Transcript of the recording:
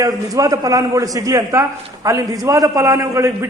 ನಿಜವಾದ ಫಲಾನುಭವಿಗಳು ಸಿಗ್ಲಿ ಅಂತ. ಅಲ್ಲಿ ನಿಜವಾದ ಫಲಾನುಭವಿಗಳಿಗೆ ಬಿಟ್ಟು.